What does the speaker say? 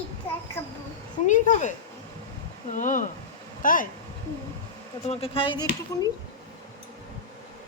খাবো। পনির খাবে? ও তাই? তো তোমাকে খাইয়ে দিই একটু পনির।